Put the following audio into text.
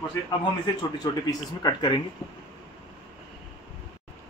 अब हम इसे छोटे छोटे पीसेस में कट करेंगे।